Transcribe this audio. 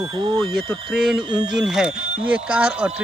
ओहो, ये तो ट्रेन इंजन है। ये कार और।